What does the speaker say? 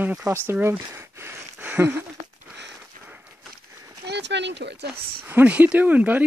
Across the road. It's running towards us. What are you doing, buddy?